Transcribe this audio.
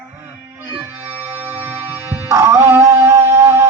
ஆ.